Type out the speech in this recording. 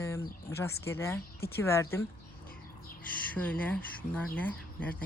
Rastgele dikiverdim. Şöyle şunlar ne? Nereden?